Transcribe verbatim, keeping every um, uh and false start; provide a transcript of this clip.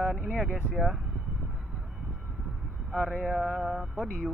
Dan ini ya guys ya, area podium.